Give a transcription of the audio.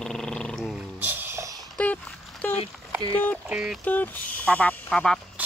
ตืดตืดตืดตืด ปั๊บปั๊บปั๊บปั๊บ